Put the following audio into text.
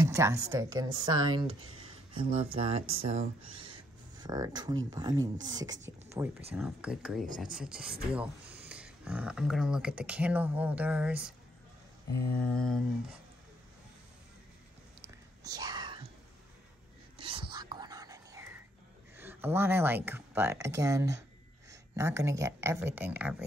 Fantastic and signed. I love that. So for 20, I mean 60, 40% off, good grief, that's such a steal. I'm gonna look at the candle holders and yeah, there's a lot going on in here. A lot I like, but again, not gonna get everything.